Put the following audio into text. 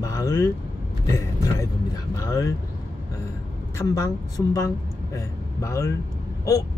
마을, 네, 드라이브입니다. 마을 탐방, 순방, 예, 마을.